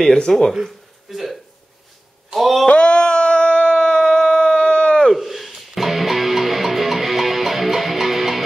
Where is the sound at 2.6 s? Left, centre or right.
Left.